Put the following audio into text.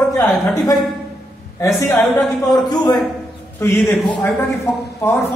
क्या है 35, ऐसे आयोटा की पावर क्यूब है, तो ये देखो आयोटा की पावर।